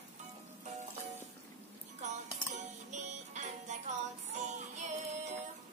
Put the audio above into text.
You can't see me and I can't see you.